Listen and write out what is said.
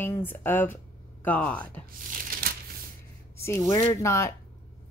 Things of God. See, we're not